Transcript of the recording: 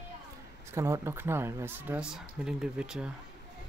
Es kann heute noch knallen, weißt du das? Mit dem Gewitter.